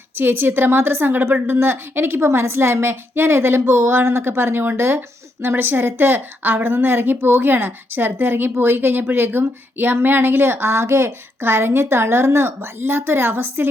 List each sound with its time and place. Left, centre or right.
0.2 s a woman's voice: right